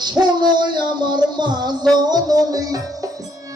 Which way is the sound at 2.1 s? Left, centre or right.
Right.